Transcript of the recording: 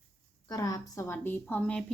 กราบสวัสดีพ่อแม่พี่